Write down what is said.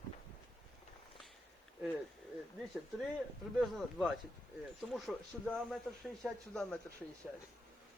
Дивіться, 3 приблизно 20. Тому що сюди метр 60, сюди метр 60.